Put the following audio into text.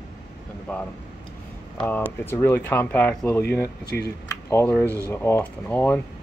and the bottom. It's a really compact little unit. It's easy. All there is is an off and on.